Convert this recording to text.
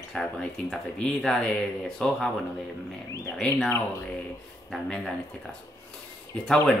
Mezclar con distintas bebidas de soja, bueno, de avena o de almendra en este caso. Y está bueno.